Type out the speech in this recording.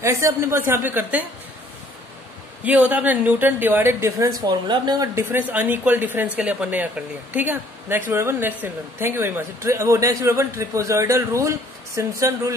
ऐसे अपने पास यहाँ पे करते हैं। ये होता है अपना Newton divided difference formula, अपने difference unequal difference के लिए अपन ने यहाँ कर लिया, ठीक है। Next video next, thank you very much. वो next video trapezoidal rule, Simpson rule.